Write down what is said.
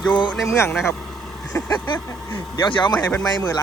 อยู่ในเมืองนะครับ เดี๋ยวเสียวมาให้เพิ่นไม่มือหลัง.